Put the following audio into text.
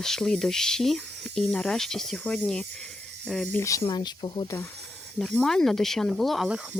Йшли дощі, і нарешті сьогодні більш-менш погода нормальна, доща не було, але хмарно.